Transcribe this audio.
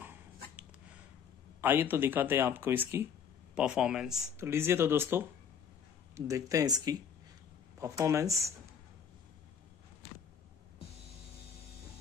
आइए तो दिखाते हैं आपको इसकी परफॉर्मेंस। तो लीजिए तो दोस्तों, देखते हैं इसकी परफॉर्मेंस।